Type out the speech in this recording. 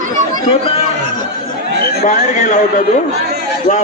स्वतः बाहेर गेला होता तो. वा.